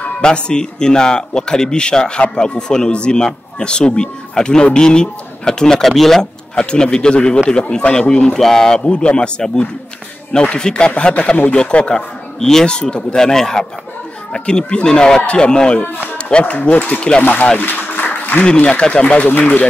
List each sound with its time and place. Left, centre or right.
0.2 s a man's voice: left; by 6.2 s centre
6.5 s a man's voice: left
8.6 s a man's voice: left
10.6 s a man's voice: left
11.9 s a man's voice: centre
16.5 s speech: left
17.6 s music: left
18.4 s a man's voice: left